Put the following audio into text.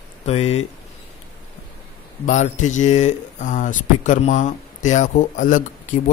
તો એ બહારથી જે સ્પીકરમાં તે આખું અલગ કીબોર્ડ.